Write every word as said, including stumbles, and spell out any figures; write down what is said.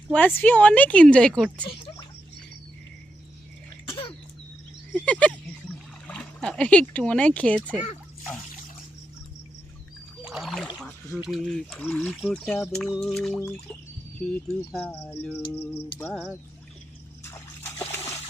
ওয়াসফি অনেক এনজয় করছে, একটু মনে হয় খেয়েছে। আমি পাথরে ফুল ফোটাবো শুধু ভালোবাসা।